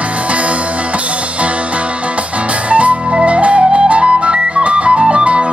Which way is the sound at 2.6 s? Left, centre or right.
Right.